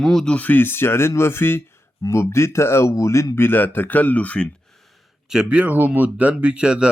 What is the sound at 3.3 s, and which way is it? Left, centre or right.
Speech, left.